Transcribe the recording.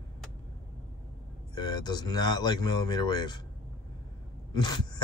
It does not like millimeter wave.